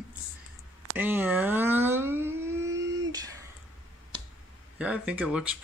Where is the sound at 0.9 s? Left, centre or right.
Centre.